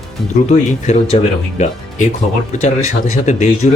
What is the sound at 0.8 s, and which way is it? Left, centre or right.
Speech, left.